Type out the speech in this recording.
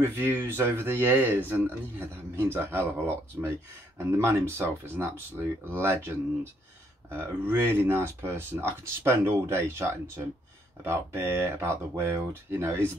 Reviews over the years, and you know, that means a hell of a lot to me. And the man himself is an absolute legend, a really nice person. I could spend all day chatting to him about beer, about the world. You know, he's